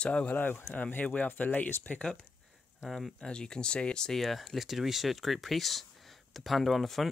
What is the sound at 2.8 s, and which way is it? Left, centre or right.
Speech, centre.